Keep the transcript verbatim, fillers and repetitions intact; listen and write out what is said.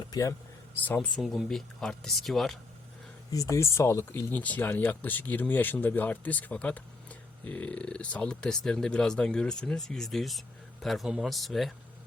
R P M Samsung'un bir hard diski var. yüzde yüz sağlık, ilginç yani, yaklaşık yirmi yaşında bir hard disk fakat e, sağlık testlerinde birazdan görürsünüz, yüzde yüz performans ve.